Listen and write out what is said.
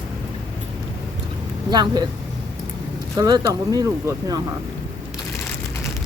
ย่างเผ็ด ก็เลยต้องบ่มีลูกโดดพี่น้องค่ะ